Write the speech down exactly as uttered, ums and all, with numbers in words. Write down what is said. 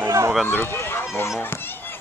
Momo vänder upp. Momo.